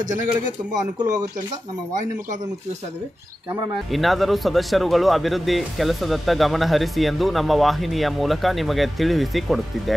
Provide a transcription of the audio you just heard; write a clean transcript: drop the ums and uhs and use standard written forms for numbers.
ಜನಗಳಿಗೆ ತುಂಬ ಅನುಕೂಲವಾಗುತ್ತೆ ಅಂತ ನಮ್ಮ ವಾಹಿನಿ ಮುಖಾಂತರ ನಿಮ್ಗೆ ತಿಳಿಸ್ತಾ ಇದ್ದೀವಿ. ಕ್ಯಾಮ್ರಾಮ್ಯಾನ್. ಇನ್ನಾದರೂ ಸದಸ್ಯರುಗಳು ಅಭಿವೃದ್ಧಿ ಕೆಲಸದತ್ತ ಗಮನ ಹರಿಸಿ ಎಂದು ನಮ್ಮ ವಾಹಿನಿಯ ಮೂಲಕ ನಿಮಗೆ ತಿಳಿಸಿಕೊಡುತ್ತಿದ್ದೇವೆ.